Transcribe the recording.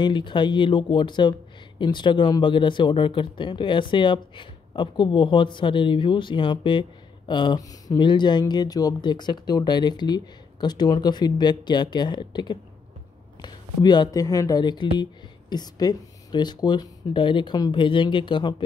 लिखा, ये लोग व्हाट्सएप, इंस्टाग्राम वगैरह से ऑर्डर करते हैं। तो ऐसे आपको बहुत सारे रिव्यूज़ यहाँ पे मिल जाएंगे जो आप देख सकते हो डायरेक्टली कस्टमर का फीडबैक क्या क्या है, ठीक है। अभी आते हैं डायरेक्टली इस पे, तो इसको डायरेक्ट हम भेजेंगे कहाँ पे।